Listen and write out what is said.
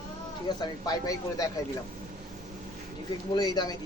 ঠিক আছে, আমি পাই পাই করে দেখাই দিলাম, ডিফেক্ট বলে এই দামে।